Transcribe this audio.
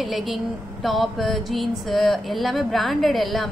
Legging, top, jeans எல்லாமே branded எல்லாமே.